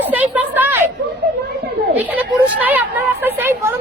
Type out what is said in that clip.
Safe রাস্তায়? এখানে পুরুষ নাই, আপনার রাস্তায় সেফ বলেন।